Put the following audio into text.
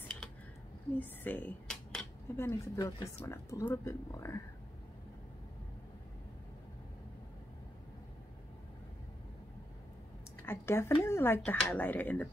Let me see. Maybe I need to build this one up a little bit more. I definitely like the highlighter in the